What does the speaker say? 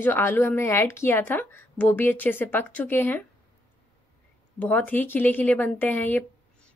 जो आलू हमने ऐड किया था वो भी अच्छे से पक चुके हैं। बहुत ही खिले खिले बनते हैं ये।